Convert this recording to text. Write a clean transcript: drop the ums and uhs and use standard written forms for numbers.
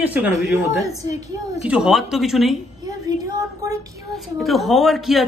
এসছো কেন ভিডিওর মধ্যে? কিছু হওয়ার তো কিছু নেই। ভিডিও অন করে কি হয়েছে? তো হওয়ার কি আছে?